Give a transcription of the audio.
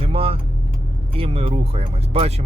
Нема. І ми рухаємось. Бачимо.